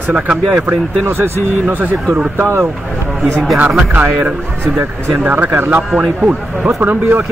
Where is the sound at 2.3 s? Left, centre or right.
Right.